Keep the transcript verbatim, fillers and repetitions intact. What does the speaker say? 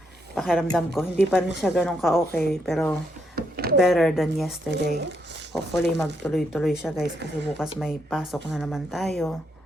Pakiramdam ko, hindi pa rin siya ganun ka-okay, pero better than yesterday. Hopefully magtuloy-tuloy siya, guys, kasi bukas may pasok na naman tayo.